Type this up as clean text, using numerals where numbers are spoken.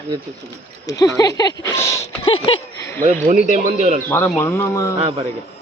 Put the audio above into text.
म्हणजे भोनी टाइम मध्ये देवला. मला म्हणून ना मग. हा, बरं घ्या.